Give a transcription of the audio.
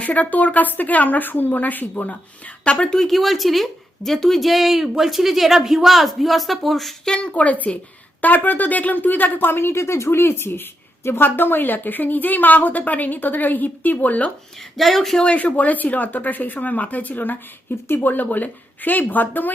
সেটা তোর কাছ থেকে আমরা শুনবো না, শিখবো না। তারপরে তুই কি বলছিলি যে তুই যে বলছিলি যে এরা ভিউয়ার্সটা কোশ্চেন করেছে, তারপরে তো দেখলাম তুই তাকে কমিউনিটিতে ঝুলিয়েছিস যে ভদ্রমহিলাকে, সে নিজেই মা হতে পারেনি, তোদের ওই হিপ্তি বললো। যাই হোক, সেও এসে বলেছিল, অতটা সেই সময় মাথায় ছিল না, হিপ্তি বললো বলে। সেই ভদ্রমহিলা।